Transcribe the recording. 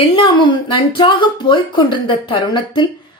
எல்லாமும் நன்றாக போய்க் கொண்டிருந்த தருணத்தில்